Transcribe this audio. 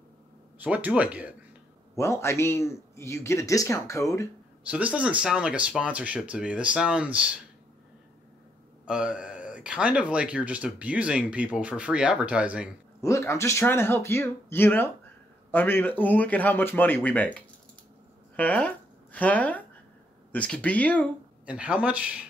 So what do I get? Well, I mean, you get a discount code. So this doesn't sound like a sponsorship to me. This sounds kind of like you're just abusing people for free advertising. Look, I'm just trying to help you, you know? I mean, look at how much money we make. Huh? Huh? This could be you. And how much?